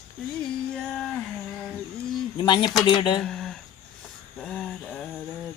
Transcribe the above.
ഇനി മഞ്ഞപ്പൊടി ഇട്.